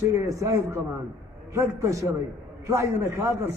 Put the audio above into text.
Sheegaya Saahid Qamaan rag tashaday ra'yina kaa.